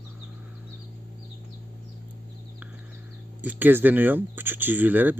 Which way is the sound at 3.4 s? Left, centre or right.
Centre.